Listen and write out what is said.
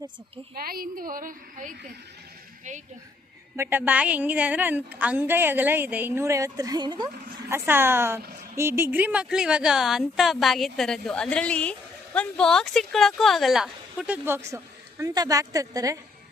Okay. Bag ಹಿಂದೆ ಹೊರ ಐತೆ ವೆಯ್ಟು. ಬಟ್ ಆ ಬ್ಯಾಗ್ ಹೆಂಗಿದೆ ಅಂದರೆ ಅಂಗೈ ಅಗಲ ಇದೆ, 250 ಏನದು ಈ ಡಿಗ್ರಿ ಮಕ್ಳು ಇವಾಗ ಅಂಥ ಬ್ಯಾಗೇ ತರೋದು. ಅದರಲ್ಲಿ ಒಂದು ಬಾಕ್ಸ್ ಇಟ್ಕೊಳ್ಳೋಕ್ಕೂ ಆಗಲ್ಲ, ಪುಟ್ಟದ ಬಾಕ್ಸು ಅಂತ ಬ್ಯಾಗ್ ತರ್ತಾರೆ.